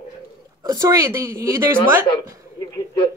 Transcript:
Sorry, there's what? You could just.